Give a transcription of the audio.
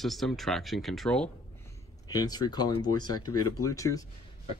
System, traction control, hands-free calling, voice activated Bluetooth, a